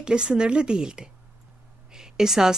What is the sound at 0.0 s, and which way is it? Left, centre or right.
A woman's voice, centre.